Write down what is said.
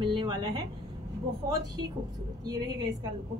मिलने वाला है, बहुत ही खूबसूरत। ये रहेगा इसका लुक।